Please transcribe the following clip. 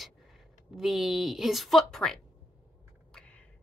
his footprint.